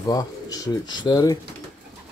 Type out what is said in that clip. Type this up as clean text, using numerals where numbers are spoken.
2, 3, 4.